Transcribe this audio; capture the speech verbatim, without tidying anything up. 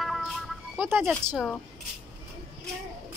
কোথায় যাচ্ছ?